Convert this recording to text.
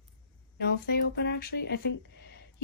Know if they open actually. I think.